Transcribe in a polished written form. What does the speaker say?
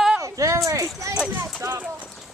Jerry! Stop.